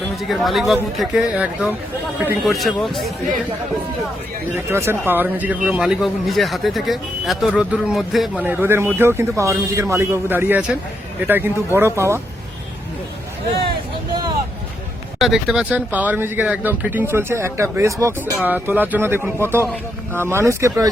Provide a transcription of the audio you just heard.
মিউজিকের মালিকবাবু থেকে একদম ফিটিং করছে বক্স। এদিকে এই যে দেখতে পাচ্ছেন, পাওয়ার মিউজিকের পুরো মালিকবাবু নিজে হাতে থেকে এত রোদ্দুরের মধ্যে, মানে রোদের মধ্যেও কিন্তু পাওয়ার মিউজিকের মালিকবাবু দাঁড়িয়ে আছেন। এটা কিন্তু বড় পাওয়া। দেখতে পাচ্ছেন, পাওয়ার মিউজিকের একদম ফিটিং চলছে। একটা বেস বক্স তোলার জন্য দেখুন কত মানুষকে প্রয়োজন।